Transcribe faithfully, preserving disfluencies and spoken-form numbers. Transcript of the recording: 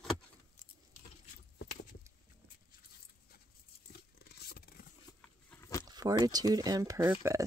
Fortitude and purpose.